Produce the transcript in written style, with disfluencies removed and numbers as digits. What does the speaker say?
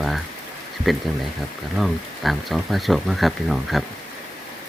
ว่าสิเป็นจังไดครับก็ลองตามสอพาโชคมาครับพี่น้องครับ